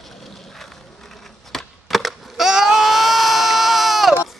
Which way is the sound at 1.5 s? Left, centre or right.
Centre.